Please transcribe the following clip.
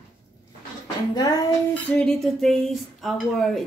And guys, ready to taste our